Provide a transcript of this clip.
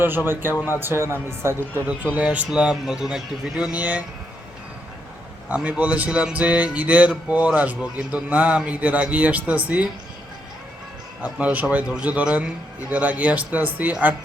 সবাই কেমন আছেন? আমি সাইদুর টোটো চলে আসলাম নতুন একটি ভিডিও নিয়ে। আমি বলেছিলাম যে ঈদের পর আসব, কিন্তু না, আমি ঈদের আগেই আসতেছি। আপনারা সবাই ধৈর্য ধরেন, ঈদের আগেই আসতে আসছি। 8।